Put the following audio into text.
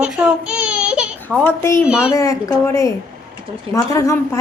সব খাওয়াতেই মাদের একেবারে মাথার ঘাম।